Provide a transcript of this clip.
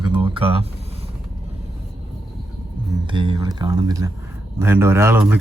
നോക്കാം. ഇവിടെ കാണുന്നില്ല. അതുകൊണ്ട് ഒരാളൊന്ന്.